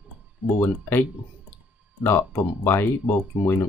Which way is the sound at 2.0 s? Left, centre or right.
Left.